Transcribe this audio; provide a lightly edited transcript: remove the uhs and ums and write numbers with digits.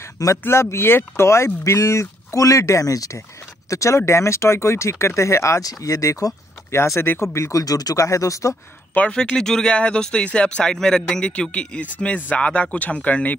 मतलब ये टॉय बिल्कुल ही डैमेज्ड है। तो चलो डैमेज टॉय को ही ठीक करते हैं आज। ये देखो, यहाँ से देखो बिल्कुल जुड़ चुका है दोस्तों, परफेक्टली जुड़ गया है दोस्तों। इसे अब साइड में रख देंगे क्योंकि इसमें ज़्यादा कुछ हम कर नहीं।